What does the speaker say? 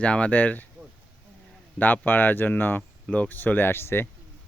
যে আমাদের ডাব পাড়ার জন্য লোক চলে আসছে।